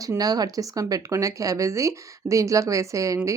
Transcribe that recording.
చిన్నగా కట్ చేసుకొని పెట్టుకున్న క్యాబేజీ దీంట్లోకి వేసేయండి.